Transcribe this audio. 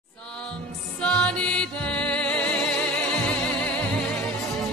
Some sunny day.